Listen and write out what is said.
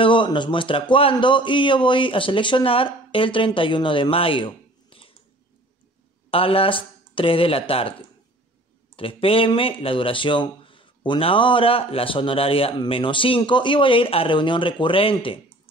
Luego nos muestra cuándo y yo voy a seleccionar el 31 de mayo a las 3 de la tarde. 3 p.m., la duración una hora, la zona horaria menos 5 y voy a ir a reunión recurrente.